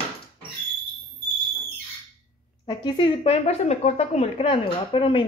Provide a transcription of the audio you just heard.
Aquí si pueden ver se me corta como el cráneo, ¿va? Pero me